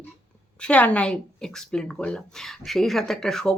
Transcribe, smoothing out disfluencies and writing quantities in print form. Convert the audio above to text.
সে আর নাই এক্সপ্লেন করলাম। সেই সাথে একটা।